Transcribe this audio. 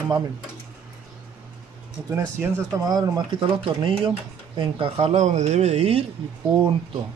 No mames. No tiene ciencia esta madre, nomás quitar los tornillos, encajarla donde debe de ir y punto.